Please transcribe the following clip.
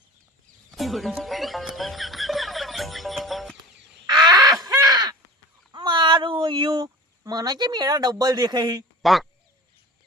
આહા! મારું યુ મને કેમ એડા ડબલ દેખાય?